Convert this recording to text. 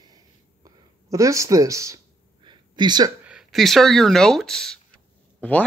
What is this? These are your notes? What?